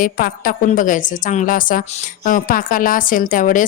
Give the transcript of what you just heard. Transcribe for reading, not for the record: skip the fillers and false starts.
पाक टाकून बघायचं. चांगला असा पाक आला असेल त्यावेळेस.